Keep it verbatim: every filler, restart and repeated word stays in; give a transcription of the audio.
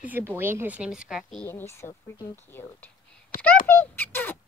He's a boy and his name is Scruffy, and he's so freaking cute. Scruffy!